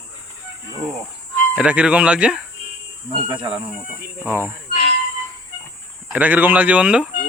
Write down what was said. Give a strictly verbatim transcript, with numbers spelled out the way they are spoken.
এটা কিরকম লাগছে? নৌকা চালানোর মতো। ও, এটা কিরকম লাগছে বন্ধু?